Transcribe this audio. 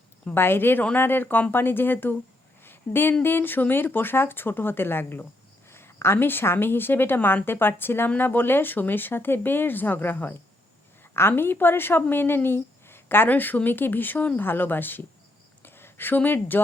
বাইরের ওনারের কোম্পানি যেহেতু। দিন দিন সুমির পোশাক ছোট হতে লাগলো। আমি স্বামী হিসেবে এটা মানতে পারছিলাম না বলে সুমির সাথে বেশ ঝগড়া হয়। আমি পরে সব মেনে নিই, কারণ সুমিকে ভীষণ ভালোবাসি। সুমির।